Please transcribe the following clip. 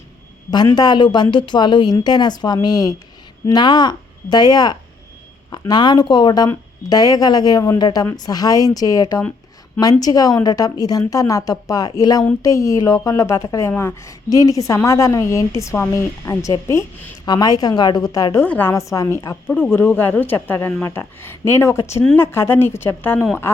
బంధాలు బంధుత్వాలు ఇంతేనా స్వామి? నా దయ నా అనుకోవడం, దయగలగే ఉండటం, సహాయం చేయటం, మంచిగా ఉండటం ఇదంతా నా తప్ప? ఇలా ఉంటే ఈ లోకంలో బతకలేమా? దీనికి సమాధానం ఏంటి స్వామి అని చెప్పి అమాయకంగా అడుగుతాడు రామస్వామి. అప్పుడు గురువుగారు చెప్తాడనమాట, నేను ఒక చిన్న కథ నీకు చెప్తాను. ఆ